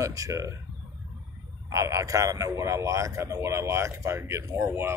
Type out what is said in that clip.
I kind of know what I like. I know what I like. If I can get more of what I